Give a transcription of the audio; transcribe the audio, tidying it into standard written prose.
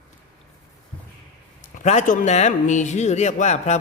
พระจมน้ำมีชื่อเรียกว่าพระ